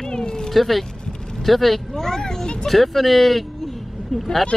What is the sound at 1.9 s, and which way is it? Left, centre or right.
Speech, centre.